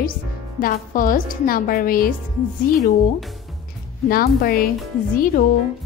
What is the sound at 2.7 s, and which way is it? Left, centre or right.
Speech, centre.